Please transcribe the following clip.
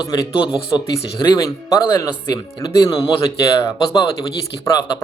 Розмірі до 200 тисяч гривень. Паралельно з цим людину можуть позбавити водійських прав та